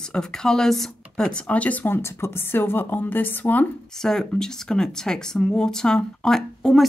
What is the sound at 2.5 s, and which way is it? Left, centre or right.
Speech, left.